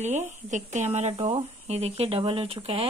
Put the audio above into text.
लिए देखते हैं हमारा डो, ये देखिए डबल हो चुका है।